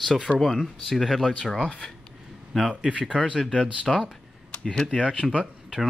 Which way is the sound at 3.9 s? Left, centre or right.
Centre.